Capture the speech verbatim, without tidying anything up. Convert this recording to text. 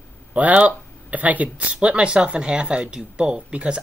Well, if I could split myself in half, I would do both because